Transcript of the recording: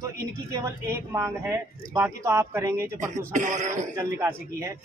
तो इनकी केवल एक मांग है, बाकी तो आप करेंगे जो प्रदूषण और जल निकासी की है।